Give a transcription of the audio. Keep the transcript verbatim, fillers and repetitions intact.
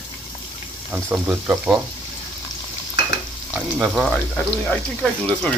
And some burnt pepper. I never, I, I don't, I think I do this maybe.